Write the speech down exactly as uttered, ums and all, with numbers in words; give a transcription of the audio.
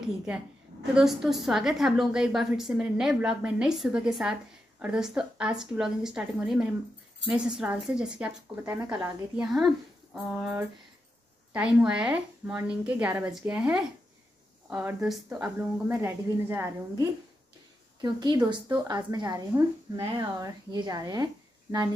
ठीक है। तो दोस्तों स्वागत है आप लोगों का एक बार फिर से मेरे नए ब्लॉग में नई सुबह के साथ। और दोस्तों आज की ब्लॉगिंग की स्टार्टिंग हो रही है मेरे मेरे ससुराल से। जैसे कि आप सबको पता है मैं कल आ गई थी यहाँ और टाइम हुआ है मॉर्निंग के ग्यारह बज गए हैं। और दोस्तों आप लोगों को मैं रेडी हुई नज़र आ रही होंगी क्योंकि दोस्तों आज मैं जा रही हूँ, मैं और ये जा रहे हैं नानी।